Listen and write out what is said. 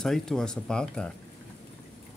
Say to us about that?